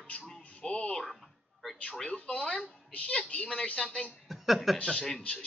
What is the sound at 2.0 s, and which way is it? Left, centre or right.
A woman's voice, left.